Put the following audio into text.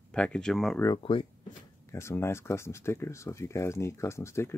Package them up real quick. Got some nice custom stickers, so if you guys need custom stickers,